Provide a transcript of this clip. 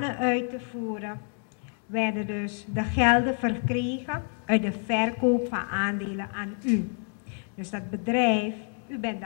Uit te voeren, werden dus de gelden verkregen uit de verkoop van aandelen aan u. Dus dat bedrijf, u bent de